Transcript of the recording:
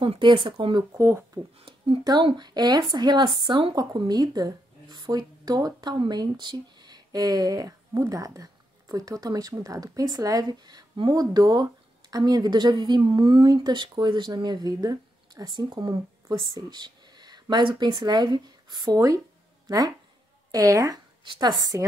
Aconteça com o meu corpo. Então, essa relação com a comida foi totalmente mudada. Foi totalmente mudada. O Pense Leve mudou a minha vida. Eu já vivi muitas coisas na minha vida, assim como vocês. Mas o Pense Leve foi, né? Está sendo.